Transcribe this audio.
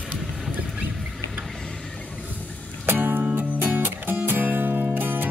(no speech)